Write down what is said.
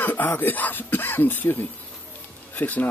August, excuse me, fixing.